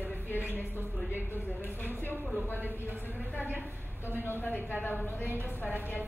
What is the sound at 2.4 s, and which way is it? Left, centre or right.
Speech, left.